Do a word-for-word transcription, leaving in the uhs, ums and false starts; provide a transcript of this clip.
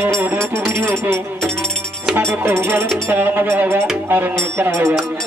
Audio video হতে Sadek official চ্যানেলের মাঝে হইবা আর অন্য কেন হইবা।